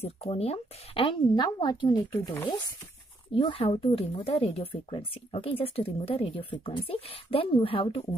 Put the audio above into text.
Zirconium. And now what you need to do is you have to remove the radiofrequency. Okay, just remove the radiofrequency. Then you have to